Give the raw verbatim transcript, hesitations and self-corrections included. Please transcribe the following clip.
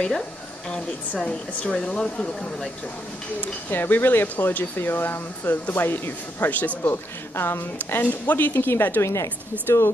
Reader, and it's a, a story that a lot of people can relate to. Yeah, we really applaud you for your um, for the way you've approached this book. Um, and what are you thinking about doing next? You're still